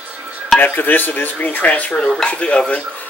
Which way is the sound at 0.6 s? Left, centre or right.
Left.